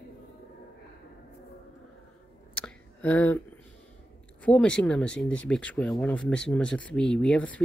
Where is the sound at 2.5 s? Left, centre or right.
Centre.